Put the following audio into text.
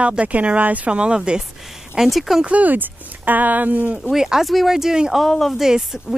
Help that can arise from all of this. And to conclude, as we were doing all of this,